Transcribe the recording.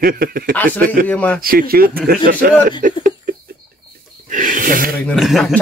Asli ieu mah. Cucut. Susut. Ngeri-ngeri.